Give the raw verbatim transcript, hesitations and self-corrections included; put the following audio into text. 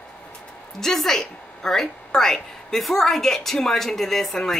Just saying, all right? All right, before I get too much into this and like